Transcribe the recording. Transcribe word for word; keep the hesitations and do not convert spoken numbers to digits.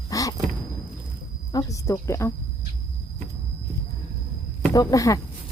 เอาไปสิตกเดี๋ยวเอา ตกได้.